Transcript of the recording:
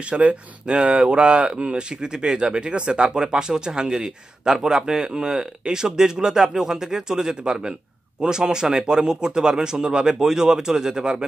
সালে ওরা স্বীকৃতি পেয়ে যাবে, ঠিক আছে। তারপরে পাশে হচ্ছে হাঙ্গেরি। তারপরে আপনি এইসব দেশগুলোতে আপনি ওখান থেকে চলে যেতে পারবেন, কোনো সমস্যা নেই। পরে মুভ করতে পারবেন সুন্দরভাবে, বৈধভাবে চলে যেতে পারবেন।